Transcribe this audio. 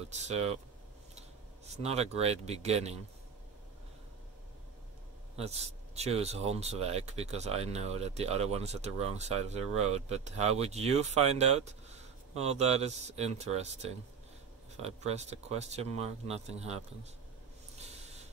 So it's not a great beginning. Let's choose Honswijk because I know that the other one is at the wrong side of the road. But how would you find out? Well, that is interesting. If I press the question mark, nothing happens.